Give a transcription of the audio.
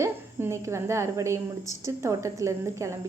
இன்றைக்கி வந்து அறுவடையை முடிச்சுட்டு தோட்டத்துலேருந்து கிளம்பி.